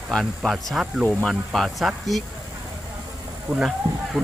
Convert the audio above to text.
ปานปราสาทโรมันปราสาทกรีก พุ้นนะ พุ้น